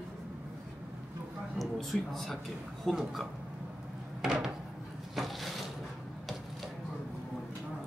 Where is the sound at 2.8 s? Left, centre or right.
Centre.